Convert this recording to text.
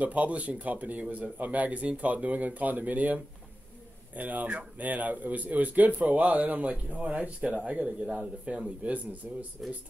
The publishing company. It was a magazine called New England Condominium, and man, it was good for a while. Then I'm like, you know what? I gotta get out of the family business. It was